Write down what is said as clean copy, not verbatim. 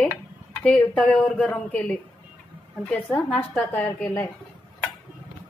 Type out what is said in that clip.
ते तव्यावर गरम केले आणि त्याचा नाश्ता तयार केला आहे.